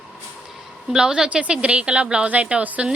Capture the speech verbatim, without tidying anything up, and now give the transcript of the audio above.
Blouse వచ్చేసి grey colour blouse అయితే వస్తుంది.